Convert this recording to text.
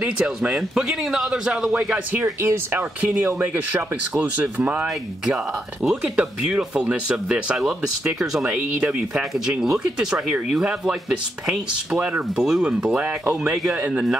Details, man. But getting the others out of the way, guys, here is our Kenny Omega shop exclusive. My God. Look at the beautifulness of this. I love the stickers on the AEW packaging. Look at this right here. You have like this paint splatter blue and black Omega and the